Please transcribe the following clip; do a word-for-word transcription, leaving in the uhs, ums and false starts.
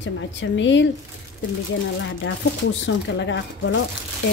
Jamca jamiil, dambigeena Allaha dhaafo, kuwa soonka laga aqbalo.